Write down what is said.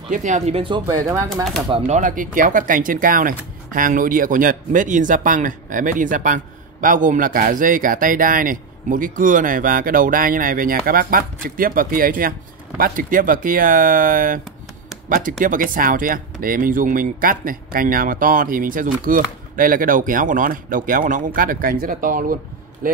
Tiếp theo thì bên shop về các bác cái mã sản phẩm đó là cái kéo cắt cành trên cao này, hàng nội địa của Nhật, made in Japan này. Đấy, made in Japan, bao gồm là cả dây cả tay đai này, một cái cưa này và cái đầu đai như này. Về nhà các bác bắt trực tiếp vào cái ấy cho em, bắt trực tiếp vào cái sào cho em để mình dùng mình cắt này. Cành nào mà to thì mình sẽ dùng cưa. Đây là cái đầu kéo của nó này, đầu kéo của nó cũng cắt được cành rất là to luôn.